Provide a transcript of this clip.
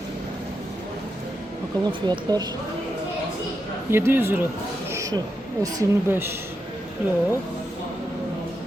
Bakalım fiyatlar 700 euro. Şu S25 yok.